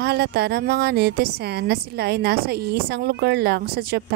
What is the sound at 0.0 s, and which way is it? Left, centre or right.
A woman's voice, right.